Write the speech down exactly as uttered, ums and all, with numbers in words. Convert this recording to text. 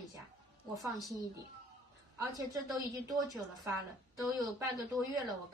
一下，我放心一点。而且这都已经多久了发了，都有半个多月了，我。